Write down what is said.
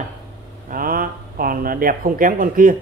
Đó, còn đẹp không kém con kia.